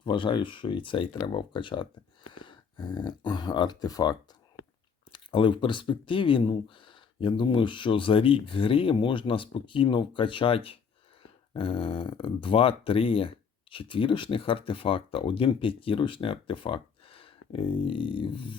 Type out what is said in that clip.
вважаю, що і цей треба вкачати артефакт. Але в перспективі, ну, я думаю, що за рік гри можна спокійно вкачати 2-3 четвірочних артефакта, один п'ятірочний артефакт. І